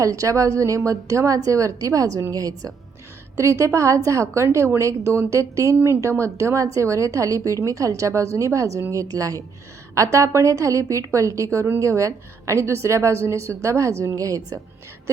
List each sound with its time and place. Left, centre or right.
0.0 s a woman's voice: right
2.3 s a woman's voice: right
3.3 s a woman's voice: right
9.9 s a woman's voice: right